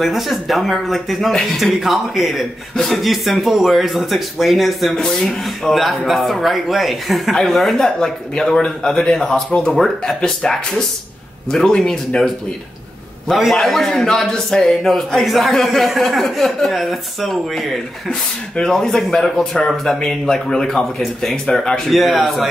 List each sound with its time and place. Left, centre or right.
0.0 s a man's voice: centre
13.4 s a man's voice: centre